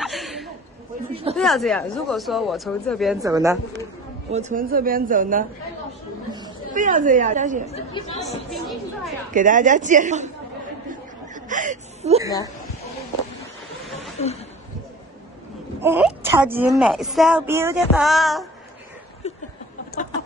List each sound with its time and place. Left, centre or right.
0.0 s a sound: centre
1.3 s a woman's voice: centre
3.2 s speech: centre
4.3 s speech: right
6.7 s speech: right
7.6 s speech: centre
8.5 s chatter: centre
9.3 s speech: right
10.9 s chuckle: right
13.4 s vehicle: centre
15.8 s a woman's voice: centre
19.2 s a sound: centre